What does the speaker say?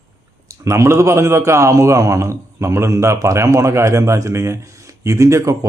നമ്മളിത് പറഞ്ഞതൊക്കെ ആമുഖമാണ്. പറയാൻ പോണ കാര്യം എന്താ വെച്ചിട്ടുണ്ടെങ്കിൽ ഇതിന്റെയൊക്കെ.